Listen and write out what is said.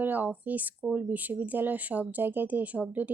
Office, school, বিশ্ববিদ্যালয় সব জায়গাতে এই শব্দটি।